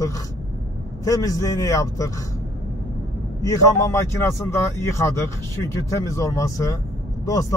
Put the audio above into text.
Temizliğini yaptık. Yıkama makinesinde yıkadık. Çünkü temiz olması dostlar.